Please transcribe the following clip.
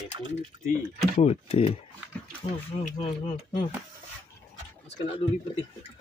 Putih. Putih. Mas kena duri putih.